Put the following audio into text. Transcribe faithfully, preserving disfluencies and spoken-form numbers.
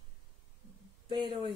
Pero